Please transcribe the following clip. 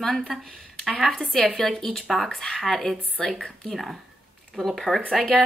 Month. I have to say, I feel like each box had its, like, you know, little perks, I guess.